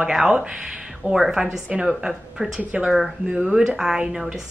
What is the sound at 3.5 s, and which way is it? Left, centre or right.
Speech, centre.